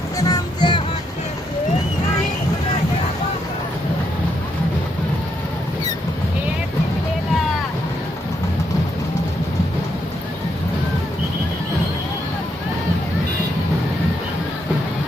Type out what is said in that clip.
नाम जे.